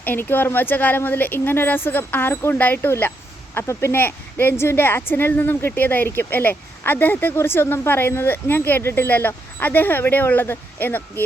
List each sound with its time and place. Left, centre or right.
0.0 s a woman's voice: left